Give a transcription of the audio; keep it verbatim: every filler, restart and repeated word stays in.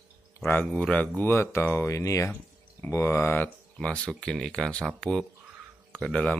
Ragu-ragu atau ini ya buat masukin ikan sapu ke dalam.